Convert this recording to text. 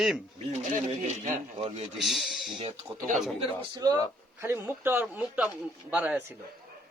ভীম ভীম, এই যে ভীম, তোমার এই যে ভীম, এটা কত বড় ভীম, বাপ, ছিল, খালি মুখটা বাড়ায় ছিল।